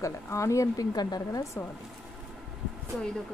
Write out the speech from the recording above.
Colour, onion pink అంటారు కదా, so అది. సో ఇది ఒక.